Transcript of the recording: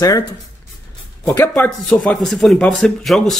Certo? Qualquer parte do sofá que você for limpar, você joga o